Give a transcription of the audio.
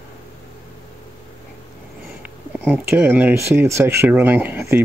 Okay, and there you see it's actually running the